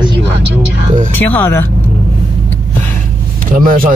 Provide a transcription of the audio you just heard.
对，挺好的。咱们上。